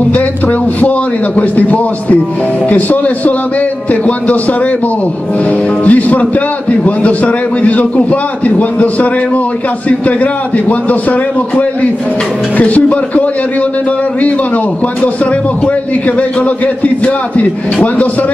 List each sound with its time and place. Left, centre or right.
0.5 s a man's voice: left
5.9 s a man's voice: left
7.6 s a man's voice: left
10.7 s a man's voice: left